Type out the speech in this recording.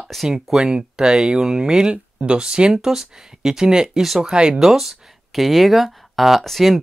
51.200 y tiene ISO High 2 que llega a